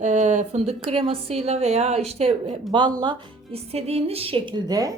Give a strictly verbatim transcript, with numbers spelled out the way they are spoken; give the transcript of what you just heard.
Fındık kremasıyla veya işte balla, istediğiniz şekilde.